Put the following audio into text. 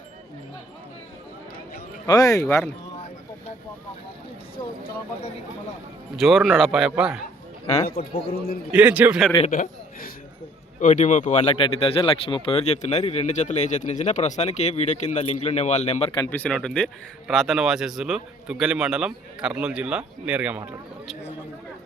ఓయ్ వారన జోరున్నాడా పాయప్ప? ఏం చెప్పినారు రేటు? 1.30, 1,30,000, 1,30,000 చెప్తున్నారు. ఈ రెండు జతలు ఏ జత నుంచి ప్రస్తుతానికి వీడియో కింద లింక్లు ఉండే వాళ్ళ నెంబర్ కనిపిస్తూనే ఉంటుంది. రాతన వాసస్సులు, తుగ్గలి మండలం, కర్నూలు జిల్లా. నేరుగా మాట్లాడుకోవచ్చు.